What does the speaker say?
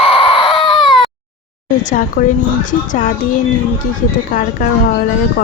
চা করে নিয়েছি। চা দিয়ে নিমকি খেতে কার কার ভালো লাগে?